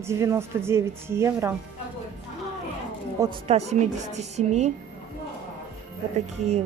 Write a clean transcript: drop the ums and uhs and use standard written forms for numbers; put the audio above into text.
99 евро от 177. Вот такие.